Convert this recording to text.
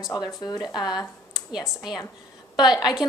All their food. Yes, I am. But I can